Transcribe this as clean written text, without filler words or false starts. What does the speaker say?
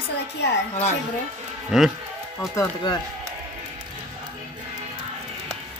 Essa daqui, ó, quebrou. Hum? Olha o tanto, galera.